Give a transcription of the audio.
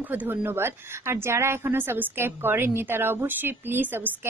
ধন্যবাদ। আর যারা এখনো সাবস্ক্রাইব করেননি তারা অবশ্যই প্লিজ সাবস্ক্রাইব।